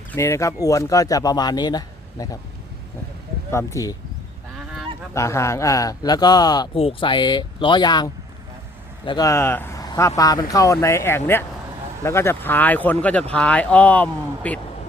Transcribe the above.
นี่นะครับอวนก็จะประมาณนี้นะครับ ความถี่ ตาหางครับ ตาหางแล้วก็ผูกใส่ล้อยาง แล้วก็ถ้าปลามันเข้าในแอ่งเนี้ย แล้วก็จะพายคนก็จะพายอ้อมปิด